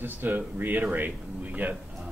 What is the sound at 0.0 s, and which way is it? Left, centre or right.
Speech, right.